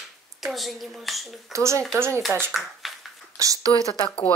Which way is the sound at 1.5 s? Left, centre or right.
Right.